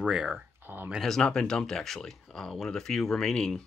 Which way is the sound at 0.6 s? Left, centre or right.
Right.